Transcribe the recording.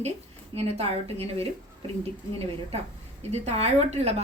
ഇങ്ങനെ താഴോട്ട് ഇങ്ങനെ വരും, പ്രിന്റ് ഇങ്ങനെ വരും കേട്ടോ. ഇത് താഴോട്ടുള്ള.